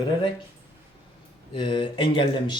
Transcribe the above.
Görerek engellemiş.